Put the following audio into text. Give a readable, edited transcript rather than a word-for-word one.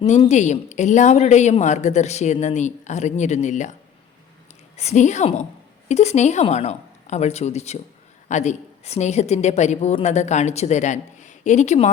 നിന്റെയും എല്ലാവരുടെയും മാർഗദർശിയെന്ന് നീ അറിഞ്ഞിരുന്നില്ല. സ്നേഹമോ? ഇത് സ്നേഹമാണോ? അവൾ ചോദിച്ചു. അതെ, സ്നേഹത്തിന്റെ പരിപൂർണത കാണിച്ചു തരാൻ എനിക്ക്.